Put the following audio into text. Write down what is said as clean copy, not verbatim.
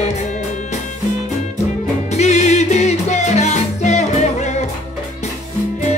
Mi corazón.